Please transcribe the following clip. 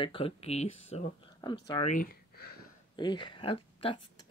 Cookies, so I'm sorry. That's.